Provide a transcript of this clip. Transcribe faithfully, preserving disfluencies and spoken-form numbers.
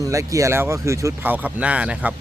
และเกียร์แล้วก็คือชุดเพลาขับหน้านะครับ